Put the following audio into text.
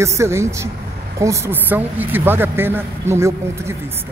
Excelente construção e que vale a pena no meu ponto de vista.